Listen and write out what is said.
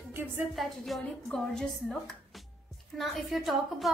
Gives it that really gorgeous look. Now if you talk about